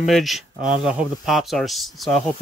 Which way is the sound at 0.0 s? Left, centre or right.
Centre.